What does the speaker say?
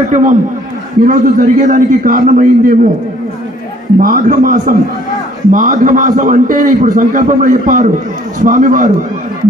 కార్యక్రమం ఈరోజు జరిగేదానికి కారణమైందేమో. మాఘమాసం అంటేనే ఇప్పుడు సంకల్పంలో చెప్పారు స్వామివారు.